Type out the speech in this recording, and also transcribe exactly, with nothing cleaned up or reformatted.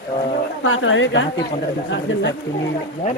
दहा ते पंधरा दिवसामध्ये साहेब तुम्ही.